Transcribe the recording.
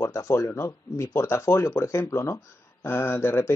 Portafolio, ¿no? Mi portafolio, por ejemplo, ¿no? De repente.